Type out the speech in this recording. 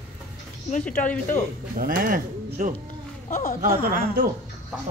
Muab tsis rau li me tub. Nè, tub. Nqa los rau los tub.